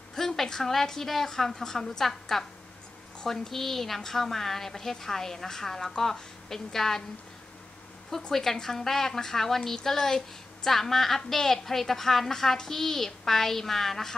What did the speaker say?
เพิ่งเป็นครั้งแรกที่ได้ทำความรู้จักกับ คนที่นำเข้ามาในประเทศไทยนะคะ แล้วก็เป็นการ พูดคุยกันครั้งแรกนะคะ วันนี้ก็เลยจะมาอัปเดตผลิตภัณฑ์นะคะที่ไปมานะคะ